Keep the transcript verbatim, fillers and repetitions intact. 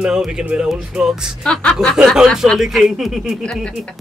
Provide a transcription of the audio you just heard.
Now we can wear our own frocks, go around frolicking.